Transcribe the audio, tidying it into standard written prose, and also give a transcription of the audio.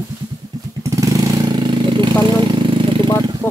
Batu kanan, batu batok.